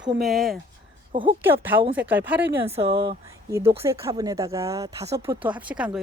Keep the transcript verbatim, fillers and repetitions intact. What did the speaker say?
봄에 그 혹겹 다홍 색깔 파르면서 이 녹색 화분에다가 다섯 포트 합식한 거예요.